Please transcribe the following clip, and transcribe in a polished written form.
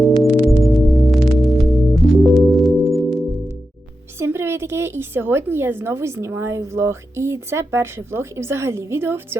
Всім привітики! І сьогодні я знову знімаю влог. І це перший влог і взагалі відео в цьому.